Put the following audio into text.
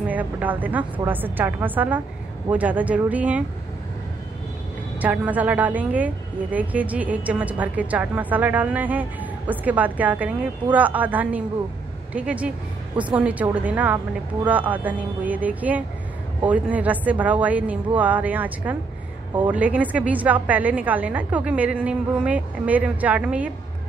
में अब डाल देना थोड़ा सा चाट मसाला, वो ज़्यादा ज़रूरी है। चाट मसाला डालेंगे, ये देखिए जी, एक चम्मच भर के चाट मसाला डालना है। उसके बाद क्या करेंगे, पूरा आधा नींबू, ठीक है जी, उसको निचोड़ देना आपने, पूरा आधा नींबू, ये देखिए। और इतने रस से भरा हुआ ये नींबू आ रहे हैं आजकल, और लेकिन इसके बीज आप पहले निकाल लेना, क्योंकि मेरे नींबू में, मेरे चाट में ये।